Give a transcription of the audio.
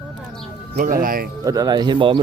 รถอะไร รถอะไร เห็นบอกว่า